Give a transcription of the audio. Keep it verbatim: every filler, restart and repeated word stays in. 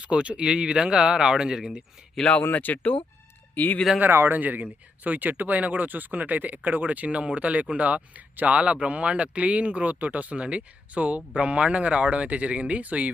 చూసుకోవచ్చు, ఈ విధంగా రావడం జరిగింది. ఇలా ఉన్న చెట్టు ఈ విధంగా రావడం జరిగింది. సో ఈ చెట్టు పైన కూడా చూసుకున్నట్లయితే ఎక్కడ కూడా చిన్న ముడత లేకుండా చాలా బ్రహ్మాండ క్లీన్ గ్రోత్ తోటి వస్తుందండి. సో బ్రహ్మాండంగా రావడం అయితే జరిగింది. సో ఈ.